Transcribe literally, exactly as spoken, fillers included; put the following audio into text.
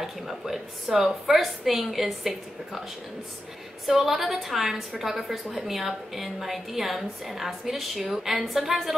I came up with. So first thing is safety precautions. So a lot of the times photographers will hit me up in my D Ms and ask me to shoot, and sometimes it'll